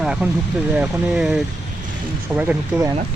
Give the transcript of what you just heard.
এখন ঢুকতে দেয়, এখন সবাইকে ঢুকতে দেয় না।